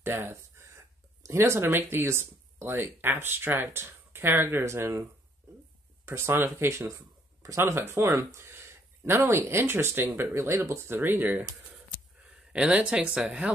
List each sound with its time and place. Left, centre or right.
0.0 s speech: right
6.0 s speech: right
12.2 s speech: centre